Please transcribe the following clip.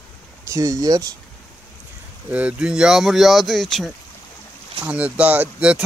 Ki yer. Dün yağmur yağdığı için hani daha detay.